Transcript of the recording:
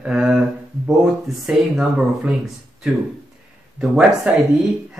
both the same number of links, 2. The website ID